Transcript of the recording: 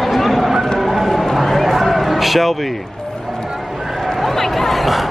Shelby. Oh my God.